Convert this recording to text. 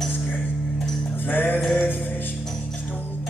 Flathead fishing.